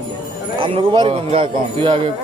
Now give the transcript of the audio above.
আপনাকে বাড়ি কোন জায়গায় কোন? তুই আগে।